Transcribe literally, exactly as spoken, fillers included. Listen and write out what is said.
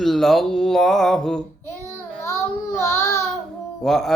ইল্লাল্লাহু ইল্লাল্লাহু। ওয়া।